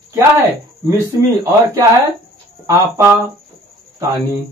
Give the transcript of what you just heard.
क्या है? मिसमी। और क्या है? आपातानी।